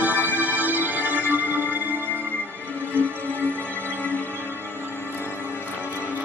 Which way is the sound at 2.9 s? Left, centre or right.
Left.